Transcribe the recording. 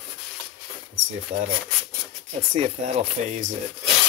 Let's see if that'll phase it.